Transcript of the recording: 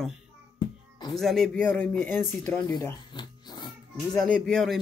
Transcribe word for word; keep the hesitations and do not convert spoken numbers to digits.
Vous allez bien remuer un citron dedans. Vous allez bien remuer.